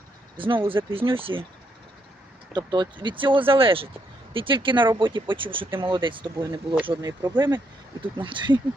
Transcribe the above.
Знову запізнюсь. Тобто от від цього залежить. Ти тільки на роботі почув, що ти молодець, з тобою не було жодної проблеми, і тут на тобі.